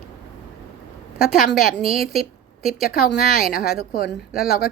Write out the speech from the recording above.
ถ้าทำแบบนี้ซิปจะเข้าง่ายนะคะ ทุกคนแล้วเราก็